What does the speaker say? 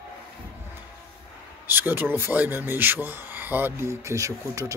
Siku yetu rufaa imehamishwa hadi kesho kutwa.